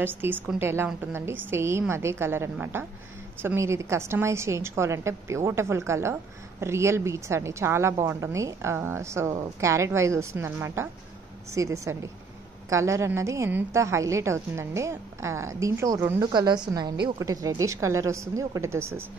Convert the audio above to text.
తీసుకుంటే ఎలా ఉంటుందండి, సేమ్ అదే కలర్ అనమాట. సో మీరు ఇది customise చేయించుకోవాలంటే beautiful colour, real beads అండి, చాలా బాగుంటుంది. So carrot wise వస్తుందన్నమాట. సిరీస్ అండి, కలర్ అన్నది ఎంత హైలైట్ అవుతుందండి. దీంట్లో రెండు కలర్స్ ఉన్నాయండి, ఒకటి రెడ్డిష్ కలర్ వస్తుంది, ఒకటి this is.